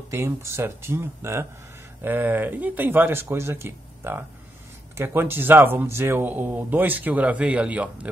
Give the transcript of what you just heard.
Tempo certinho, né? E tem várias coisas aqui, tá? Quer quantizar, vamos dizer, o 2 que eu gravei ali, ó.